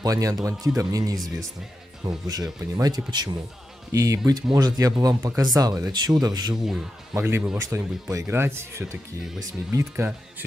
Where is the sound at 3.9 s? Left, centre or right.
Right.